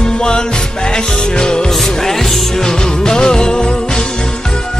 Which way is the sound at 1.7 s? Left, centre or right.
Centre.